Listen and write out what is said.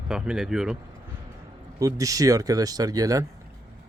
Tahmin ediyorum. Bu dişi arkadaşlar gelen.